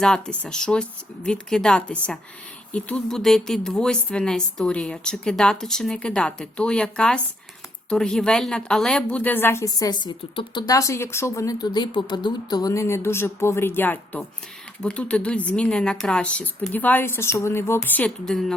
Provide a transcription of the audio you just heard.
Щось відкидатися. І тут буде йти двойственна історія, чи кидати, чи не кидати. То якась торгівельна, але буде захист Всесвіту. Тобто, навіть якщо вони туди попадуть, то вони не дуже повредять то. Бо тут ідуть зміни на краще. Сподіваюся, що вони взагалі туди не.